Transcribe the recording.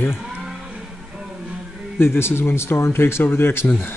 Here. See, this is when Storm takes over the X-Men.